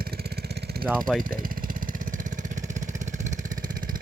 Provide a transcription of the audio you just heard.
যা পাই তাই।